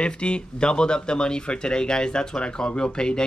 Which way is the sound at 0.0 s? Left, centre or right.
Left.